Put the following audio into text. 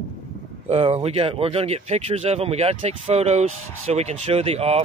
We're going to get pictures of them. We got to take photos so we can show the